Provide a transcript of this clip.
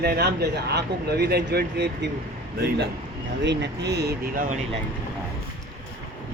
Line આમ જાય છે, આ કોઈક નવી લાઈન જોઈન્ટ થઈ દીવું. નહીં. નવી નથી, એ દીવાવાળી લાઈન છે.